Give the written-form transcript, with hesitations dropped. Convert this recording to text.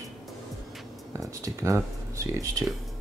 That's taken up, CH2.